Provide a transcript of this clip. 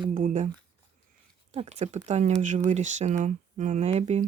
Буде. Так, це питання вже вирішено на небі.